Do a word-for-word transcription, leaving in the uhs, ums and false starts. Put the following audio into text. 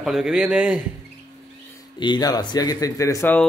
Para el año que viene. Y nada, si alguien está interesado.